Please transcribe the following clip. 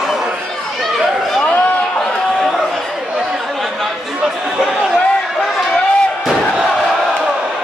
Put him away! Put him away!